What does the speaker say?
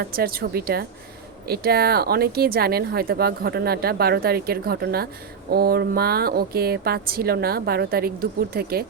বাচ্চার ছবিটা, এটা অনেকেই জানেন হয়তোবা ঘটনাটা, 12 তারিখের ঘটনা। ওর মা ওকে পাচ্ছিল না 12 তারিখ দুপুর থেকে।